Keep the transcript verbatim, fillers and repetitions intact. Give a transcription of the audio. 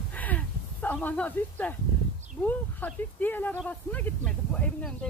Saman hafif de bu hafif diğer arabasına gitmedi. Bu evin önünde.